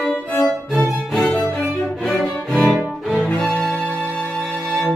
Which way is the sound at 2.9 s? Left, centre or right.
Centre.